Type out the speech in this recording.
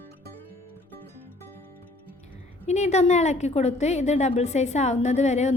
ഇനി ഇതൊന്ന് ഇളക്കി കൊടുത്ത് ഇത് ഡബിൾ സൈസ് ആവുന്നത് വരെ.